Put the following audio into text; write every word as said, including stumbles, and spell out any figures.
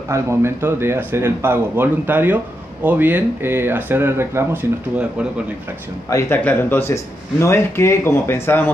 Al momento de hacer el pago voluntario o bien eh, hacer el reclamo si no estuvo de acuerdo con la infracción. Ahí está claro, entonces, no es que, como pensábamos,